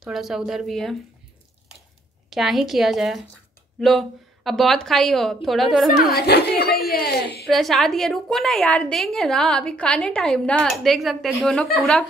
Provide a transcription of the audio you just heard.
थोड़ा सा उधर भी है, क्या ही किया जाए। लो अब बहुत खाई हो, थोड़ा थोड़ा दे रही है प्रसाद। ये रुको ना यार, देंगे ना अभी खाने टाइम ना। देख सकते हैं दोनों पूरा।